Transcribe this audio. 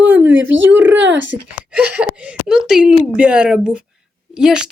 Вспомнив, Юрасик. Ха-ха, ну ти й нубяра був. Я ж.